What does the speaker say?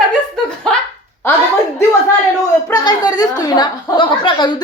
दिसतो का? अगं पण दिवस आलेलो प्रकाश तरी दिसतोय ना तो का प्रकाश.